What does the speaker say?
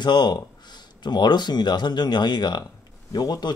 그래서 좀 어렵습니다. 선정리하기가. 요것도.